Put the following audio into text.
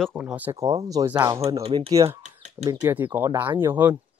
Nước của nó sẽ có dồi dào hơn ở bên kia. Bên kia thì có đá nhiều hơn.